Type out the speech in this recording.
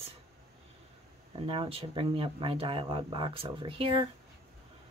And now it should bring me up my dialog box over here.